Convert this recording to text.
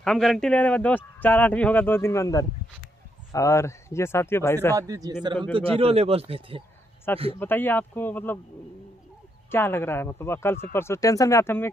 हम गारंटी ले रहे हैं दोस्त, 4-8 भी होगा 2 दिन में अंदर। और ये साथियों भाई साहब दीजिए सर, हम तो जीरो लेवल पे थे। साथी बताइए आपको मतलब क्या लग रहा है, मतलब कल से परसों टेंशन में आते हमें।